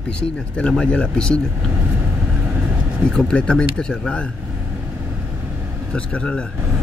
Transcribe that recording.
Piscina, esta es la malla de la piscina y completamente cerrada. Estas casas la